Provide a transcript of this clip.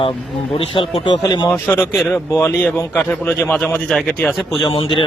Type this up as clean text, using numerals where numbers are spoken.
বরিশাল পটুয়াখালী মহাসড়কের বোয়ালি এবং কাঠেরপুলের যে মাঝামাঝি জায়গাটি আছে পূজা মন্দিরের।